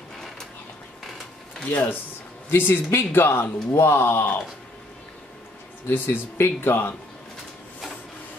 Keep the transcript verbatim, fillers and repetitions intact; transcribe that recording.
Yes, this is big gun. Wow, this is big gun.